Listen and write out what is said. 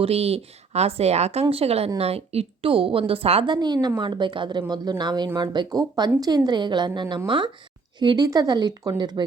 ಗುರಿ, ಆಸೆ, ಆಕಾಂಕ್ಷೆಗಳನ್ನು ಇಟ್ಟು ಒಂದು ಸಾಧನೆಯನ್ನು ಮಾಡಬೇಕಾದ್ರೆ ಮೊದಲು ನಾವೇನು ಮಾಡಬೇಕು? ಪಂಚೇಂದ್ರಿಯಗಳನ್ನು ನಮ್ಮ ಹಿಡಿತದಲ್ಲಿಟ್ಕೊಂಡಿರ್ಬೇಕು.